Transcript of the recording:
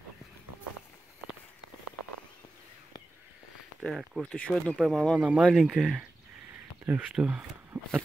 Так, вот еще одну поймала, она маленькая. Так что.